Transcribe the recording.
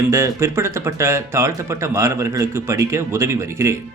இந்த பிற்படுத்தப்பட்ட தாழ்த்தப்பட்ட மாணவர்களுக்கு படிக்க உதவி வருகிறேன்.